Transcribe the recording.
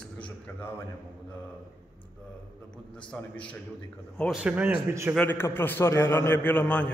Se drže predavanja, mogu da stane više ljudi kada... Ovo se menja, bit će velika prostorija, ranije je bila manja.